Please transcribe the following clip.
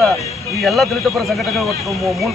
ಈ ಎಲ್ಲ ದಲಿತ ಪರ ಸಂಘಟನೆಗಳು ಒಟ್ಟು ಮೂಲ.